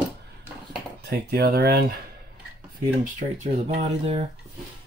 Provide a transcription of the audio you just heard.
Take the other end, feed them straight through the body there.